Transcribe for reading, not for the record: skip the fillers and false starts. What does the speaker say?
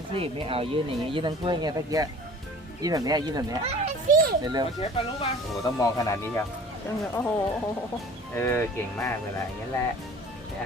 สิไม่เอายื่นอย่างงี้ยื่นทั้งถ้วยเงี้ยตะเกียยื่นแบบเนี้ยยื่นแบบเนี้ย เร็วๆโอ้โหต้องมองขนาดนี้ครับ โอ้โห เออเก่งมากเลยนะอย่างนี้แหละ